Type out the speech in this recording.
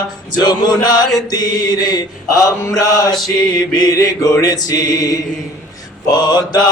যমুনার তীরে আমরা শিবির গড়েছি। পদ্মা।